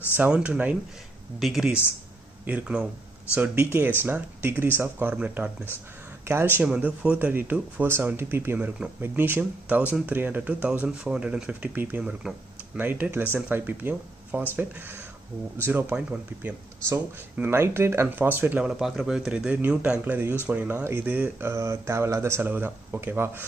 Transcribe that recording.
7 to 9 decrease இருக்கணும். So டிகேஎஸ்னா degrees of carbonate hardness. Calcium வந்து 430 to 470 ppm இருக்கணும். Magnesium 1300 to 1450 ppm இருக்கணும். Nitrate less than 5 ppm, phosphate 0.1 ppm. So இந்த nitrate and phosphate லெவலை பார்க்குறப்பவே தெரியுது, new டேங்க்கில் இதை யூஸ் பண்ணினா இது தேவையில்லாத செலவு தான், ஓகேவா?